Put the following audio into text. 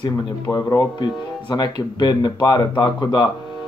Cimanje po Evropi za neke bedne pare, tako da.